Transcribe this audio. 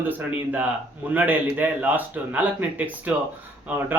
ಸರಣಿಯಿಂದ ಮುನ್ನಡೆಯಲ್ಲಿದೆ. Last ನಾಲ್ಕನೇ test draw.